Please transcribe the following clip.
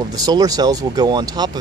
The solar cells will go on top of